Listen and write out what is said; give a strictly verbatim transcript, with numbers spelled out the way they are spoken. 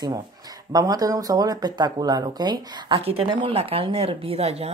Vamos a tener un sabor espectacular, ¿ok? Aquí tenemos la carne hervida ya.